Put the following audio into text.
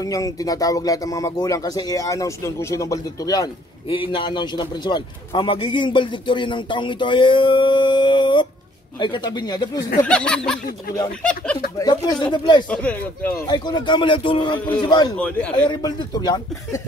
Niyang tinatawag lahat ng mga magulang kasi i-announce doon kung sino ang valedictorian. I-announce ng principal. Ang magiging valedictorian ng taong ito ay katabi niya. The place, the place, magiging valedictorian. The place, the place. Ay kung nagkamali ang tulong ng principal, ay ari valedictorian.